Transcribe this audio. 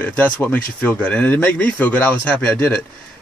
If that's what makes you feel good. And it made me feel good. I was happy I did it.